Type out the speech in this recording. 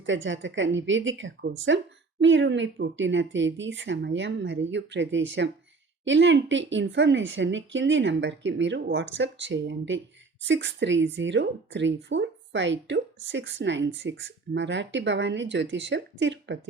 జాతక నివేదిక కోసం మీరు మీ పుట్టిన తేదీ, సమయం మరియు ప్రదేశం ఇలాంటి ఇన్ఫర్మేషన్ని కింది నంబర్కి మీరు వాట్సాప్ చేయండి. 6303452696. మరాఠీ భవానీ జ్యోతిషం, తిరుపతి.